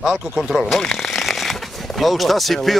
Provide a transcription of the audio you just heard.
Alko kontrola, molim. Au, šta si pio?